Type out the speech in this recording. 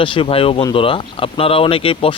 চাষি ভাই ও বন্ধুরা, আপনারা অনেকেই।